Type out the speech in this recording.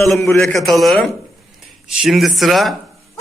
Alalım buraya katalım. Şimdi sıra.